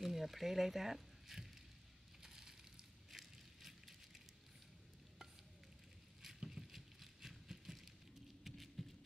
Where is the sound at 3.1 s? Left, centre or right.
Centre.